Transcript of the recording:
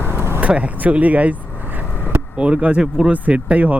তো actually guys ওর কাছে পুরো সেটটাই হবে।